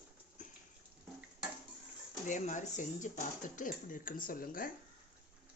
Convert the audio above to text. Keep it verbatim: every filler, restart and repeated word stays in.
இதே மாதிரி செஞ்சு பார்த்துட்டு எப்படி இருக்குன்னு சொல்லுங்கள்.